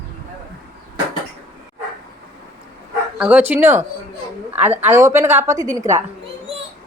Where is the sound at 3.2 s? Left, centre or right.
Centre.